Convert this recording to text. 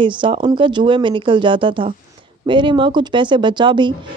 हिस्सा उनका जुए में निकल जाता था। मेरी माँ कुछ पैसे बचा भी।